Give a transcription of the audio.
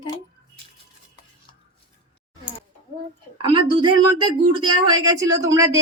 আমার দুধের মধ্যে গুড় দেওয়া হয়ে গেছিল, তোমরা।